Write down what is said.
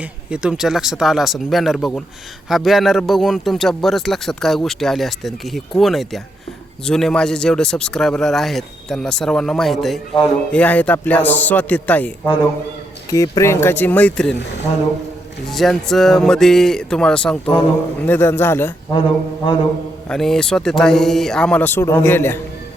हे तुमच्या लक्षात आलं असेल बॅनर बघून. हा बॅनर बघून तुमच्या बरंच लक्षात काय गोष्टी आल्या असतील की ही कोण आहे. त्या जुने माझे जेवढे सबस्क्रायबर आहेत त्यांना सर्वांना माहीत आहे. हे आहेत आपल्या स्वातीताई, की प्रियंकाची मैत्रीण, ज्यांचं मध्ये तुम्हाला सांगतो निधन झालं आणि स्वातीताई आम्हाला सोडून गेल्या.